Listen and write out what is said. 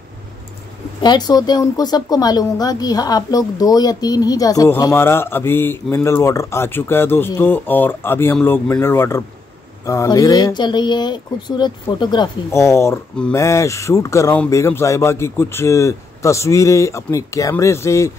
Pets होते हैं उनको सबको मालूम होगा कि आप लोग 2 या 3 ही जा सकते हैं। तो हमारा अभी मिनरल वाटर आ चुका है दोस्तों, और अभी हम लोग मिनरल वाटर ले रहे हैं। चल रही है खूबसूरत फोटोग्राफी और मैं शूट कर रहा हूँ बेगम साहिबा की कुछ तस्वीरें अपने कैमरे से।